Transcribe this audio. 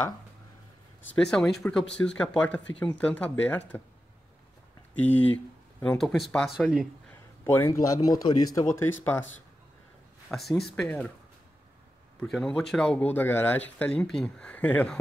Especialmente porque eu preciso que a porta fique um tanto aberta e eu não tô com espaço ali. Porém, do lado do motorista eu vou ter espaço. Assim espero. Porque eu não vou tirar o Gol da garagem que tá limpinho. Eu não